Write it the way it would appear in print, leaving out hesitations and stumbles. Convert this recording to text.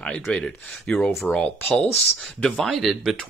Hydrated. Your overall pulse divided between